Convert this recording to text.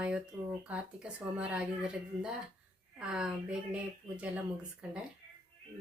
ಇವತ್ತು ಕಾರ್ತಿಕ ಸೋಮವಾರ ಆಗಿದ್ದರಿಂದ ಬೇಗನೆ ಪೂಜೆ ಎಲ್ಲ ಮುಗಿಸ್ಕೊಂಡೆ.